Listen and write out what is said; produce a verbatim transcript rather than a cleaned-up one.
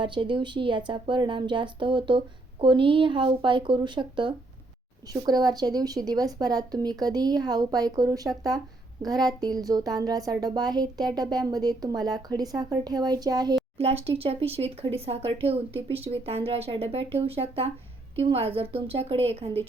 दिवशी याचा परिणाम जास्त होतो. कोणीही हा उपाय करू शकतं. शुक्रवारच्या दिवशी दिवसभरात तुम्ही कधीही हा उपाय करू शकता. घरातील जो तांदळाचा डबा आहे त्या डब्यामध्ये तुम्हाला खडीसाखर ठेवायची आहे. प्लास्टिकच्या पिशवीत खडीसाखर ठेवून ती पिशवी तांदळाच्या डब्यात ठेवू शकता किंवा जर तुमच्याकडे एखादी.